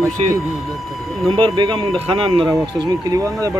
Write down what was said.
Number بیګا موږ د خنان نه راوخته، زموږ کلیوال نه.